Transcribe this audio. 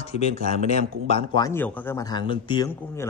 Thì bên cửa hàng bên em cũng bán quá nhiều các cái mặt hàng nâng tiếng cũng như là.